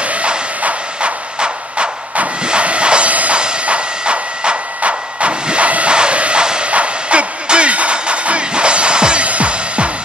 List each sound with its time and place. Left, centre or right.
0.1 s shuffle: right
2.4 s train: right
3.3 s a sound: right
6.7 s music: right